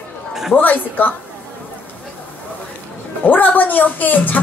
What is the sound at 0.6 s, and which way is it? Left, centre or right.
Speech, left.